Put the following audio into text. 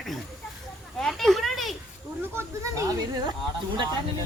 ഏട്ടാ, ഇവിടെ ഒന്ന് കൊത്തുന്നുണ്ട്. ചൂണ്ടക്കാരൻ.